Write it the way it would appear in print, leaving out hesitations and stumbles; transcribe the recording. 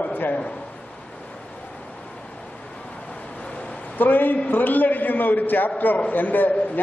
അധ്യായമാണ്. ഇത്രയും ത്രില്ലടിക്കുന്ന ഒരു ചാപ്റ്റർ.